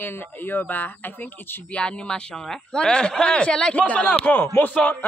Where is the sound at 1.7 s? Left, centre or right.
Centre.